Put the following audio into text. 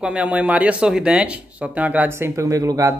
Com a minha mãe Maria Sorridente. Só tenho a agradecer em primeiro lugar.